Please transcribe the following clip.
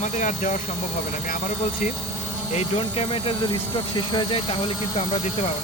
আমাদের আর দেওয়া সম্ভব হবে না। আমি আবারও বলছি, এই ড্রোন ক্যামেরাটা যদি স্টক শেষ হয়ে যায় তাহলে কিন্তু আমরা দিতে পারবো না।